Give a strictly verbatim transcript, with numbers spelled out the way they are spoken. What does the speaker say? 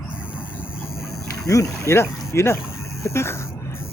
Yun, yun na, yun na.